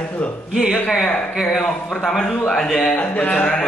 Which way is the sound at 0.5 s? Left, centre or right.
Centre.